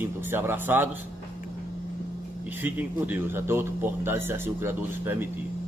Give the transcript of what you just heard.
Sintam-se abraçados e fiquem com Deus. Até outra oportunidade, se assim o Criador nos permitir.